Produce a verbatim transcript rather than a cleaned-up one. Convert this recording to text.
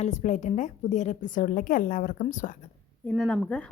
Alice പ്ലേറ്റിന്റെ പുതിയൊരു എപ്പിസോഡിലേക്ക് എല്ലാവർക്കും സ്വാഗതം. ഇന്ന് നമുക്ക്